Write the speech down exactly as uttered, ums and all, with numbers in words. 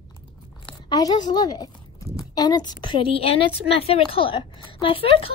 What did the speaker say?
I just love it. And it's pretty, and it's my favorite color. My favorite color.